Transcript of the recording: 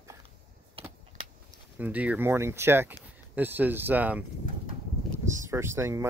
And do your morning check. This is first thing.